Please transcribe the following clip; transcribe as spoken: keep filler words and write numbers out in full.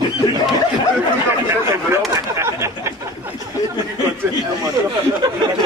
Cette enveloppe qui contient un montant.